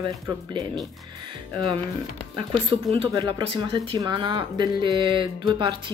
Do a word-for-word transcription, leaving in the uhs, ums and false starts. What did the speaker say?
Avere problemi. Um, a questo punto per la prossima settimana delle due parti.